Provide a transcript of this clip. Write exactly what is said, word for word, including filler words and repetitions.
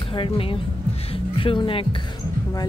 घर में क्रू नेक वाली।